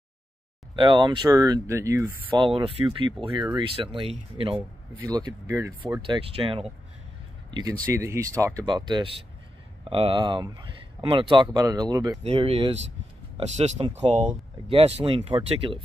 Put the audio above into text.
Now, I'm sure that you've followed a few people here recently. You know, if you look at the Bearded Fortex channel, you can see that he's talked about this. I'm going to talk about it a little bit. There is a system called a gasoline particulate